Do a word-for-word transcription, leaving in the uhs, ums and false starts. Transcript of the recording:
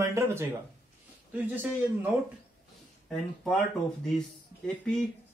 Reminder बचेगा। तो जैसे ये not an part of this A P.